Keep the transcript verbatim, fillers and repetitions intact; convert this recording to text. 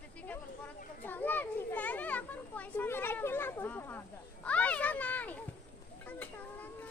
তুমি রেখে পয়সা, পয়সা নাই।